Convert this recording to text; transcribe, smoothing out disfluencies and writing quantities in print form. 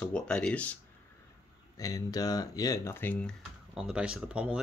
What that is. And yeah, nothing on the base of the pommel.